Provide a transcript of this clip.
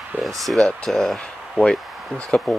Yeah, see that white, there's a couple